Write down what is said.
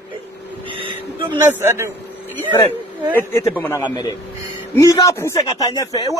Don bɛna sa de. Frère, e tɛ bamanankan mɛn dɛ. N'i k'a pousser ka taa ɲɛfɛ.